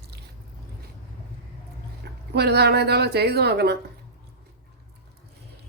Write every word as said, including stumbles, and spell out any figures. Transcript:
ഒരു തവണ ഇതുപോലെ ചെയ്ത് നോക്കണം.